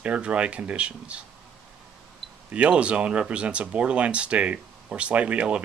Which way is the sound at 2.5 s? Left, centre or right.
Centre.